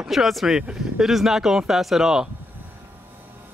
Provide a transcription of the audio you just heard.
Trust me, it is not going fast at all.